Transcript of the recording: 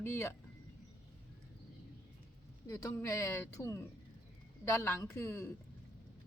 ดีอ่ะ อยู่ตรงทุ่ง ด้านหลังคือ